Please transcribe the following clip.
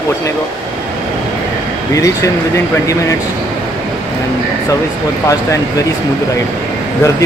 पहुंचने को। We reach in within 20 minutes and service बहुत fast and very smooth ride. गर्दी।